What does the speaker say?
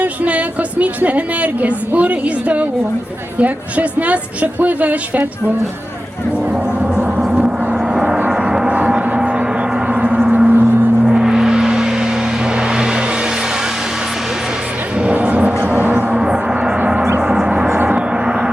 Potężne kosmiczne energie z góry i z dołu, jak przez nas przepływa światło.